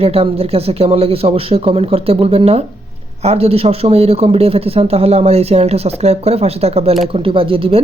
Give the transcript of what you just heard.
ভিডিওটা আপনাদের কাছে কেমন লেগেছে অবশ্যই কমেন্ট করতে ভুলবেন না। আর যদি সবসময় এরকম ভিডিও পেতে চান তাহলে আমার এই চ্যানেলটা সাবস্ক্রাইব করে পাশে থাকা বেল আইকনটি বাজিয়ে দিবেন।